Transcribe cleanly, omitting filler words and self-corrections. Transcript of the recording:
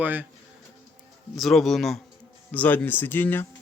Зроблено заднє сидіння.